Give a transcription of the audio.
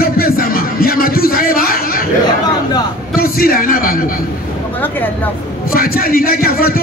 Ezopesama ya matuza yeba tosila na bango. Fatshi alingaki ava.